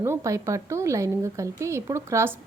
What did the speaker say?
పై part lining కలిపి ఇప్పుడు cross.